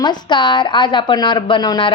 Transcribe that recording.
नमस्कार, आज आपण बनवणार.